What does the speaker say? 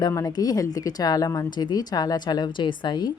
మనకి హెల్త్కి చాలా మంచిది, చాలా చలవ చేస్తాయి.